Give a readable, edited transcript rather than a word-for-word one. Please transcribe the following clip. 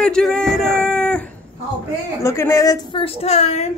Refrigerator. How big? Looking at it the first time.